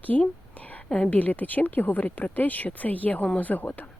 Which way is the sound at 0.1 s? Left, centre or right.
Left.